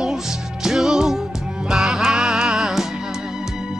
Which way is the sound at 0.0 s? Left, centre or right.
Centre.